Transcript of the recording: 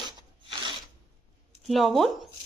লবণ।